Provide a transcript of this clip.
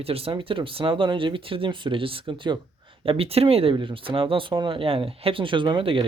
Bitirirsem bitiririm. Sınavdan önce bitirdiğim sürece sıkıntı yok. Ya bitirmeyebilirim. Sınavdan sonra yani hepsini çözmeme de gerek.